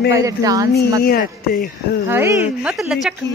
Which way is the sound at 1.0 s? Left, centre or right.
Left.